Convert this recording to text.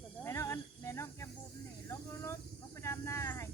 แม่น้องแก้มบุ๋มนี่ ลง ลง ลง ลงไปดำนาให้